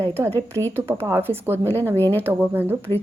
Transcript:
ಆಯಿತು. ಆದರೆ ಪ್ರೀತು ಪಾಪ ಆಫೀಸ್ಗೆ ಹೋದ್ಮೇಲೆ ನಾವು ಏನೇ ತೊಗೊಬಂದರು ಪ್ರೀತು.